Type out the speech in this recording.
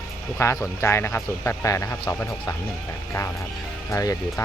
ลูกค้าสนใจนะครับ 088 นะครับ 286 3189 นะครับ รายละเอียดอยู่ใต้